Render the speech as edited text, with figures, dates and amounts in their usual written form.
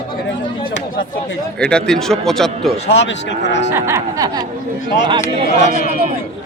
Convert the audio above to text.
এটা 375। সব স্কেল করা আছে, সব স্কেল করা আছে।